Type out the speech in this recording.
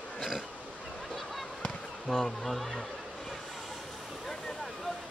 Нормально.